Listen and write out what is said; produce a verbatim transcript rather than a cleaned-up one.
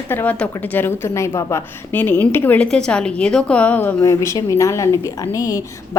తర్వాత ఒకటి జరుగుతున్నాయి బాబా. నేను ఇంటికి వెళితే చాలు ఏదో ఒక విషయం వినాలని అని.